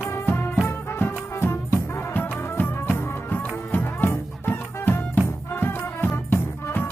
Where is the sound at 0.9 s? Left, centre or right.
Left.